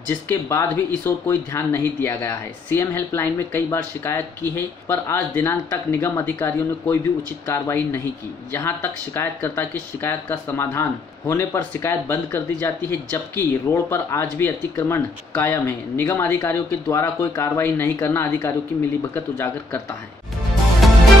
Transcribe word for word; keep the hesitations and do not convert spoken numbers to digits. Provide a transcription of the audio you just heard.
जिसके बाद भी इस ओर कोई ध्यान नहीं दिया गया है। सीएम हेल्पलाइन में कई बार शिकायत की है, पर आज दिनांक तक निगम अधिकारियों ने कोई भी उचित कार्रवाई नहीं की। यहां तक शिकायतकर्ता की शिकायत का समाधान होने पर शिकायत बंद कर दी जाती है, जबकि रोड पर आज भी अतिक्रमण कायम है। निगम अधिकारियों के द्वारा कोई कार्रवाई नहीं करना अधिकारियों की मिलीभगत उजागर करता है।